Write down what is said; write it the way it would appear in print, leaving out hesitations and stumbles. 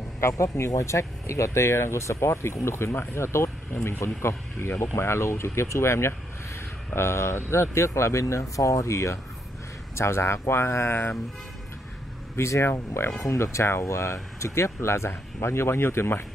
Cao cấp như Wildtrak, XLT, Ranger Sport thì cũng được khuyến mại rất là tốt. Nên mình có nhu cầu thì bốc máy alo trực tiếp giúp em nhé. Rất là tiếc là bên Ford thì chào giá qua video, bọn em cũng không được chào trực tiếp là giảm bao nhiêu bao nhiêu tiền mặt.